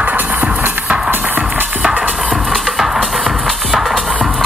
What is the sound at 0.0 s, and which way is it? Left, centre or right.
Music, right.